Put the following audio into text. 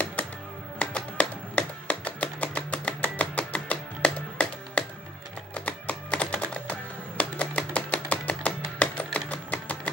(no speech)